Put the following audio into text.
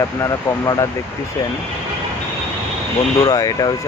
আপনারা কমলাটা দেখতেছেন বন্ধুরা, এটা হচ্ছে।